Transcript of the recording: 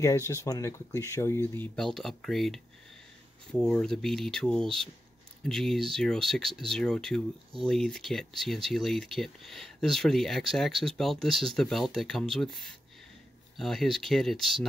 Guys, just wanted to quickly show you the belt upgrade for the BDTools G0602 lathe kit, CNC lathe kit. This is for the X-axis belt. This is the belt that comes with his kit.